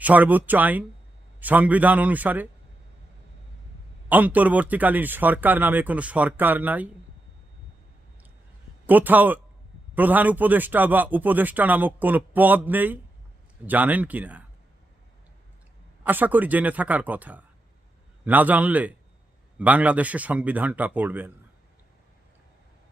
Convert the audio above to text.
সর্বোচ্চ আইন সংবিধান অনুসারে অন্তর্বর্তীকালীন সরকার নামে কোনো সরকার নাই, কোথাও প্রধান উপদেষ্টা বা উপদেষ্টা নামক কোনো পদ নেই। জানেন কি না? আশা করি জেনে থাকার কথা, না জানলে বাংলাদেশের সংবিধানটা পড়বেন।